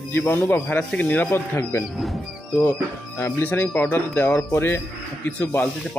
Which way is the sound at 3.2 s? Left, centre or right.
Left.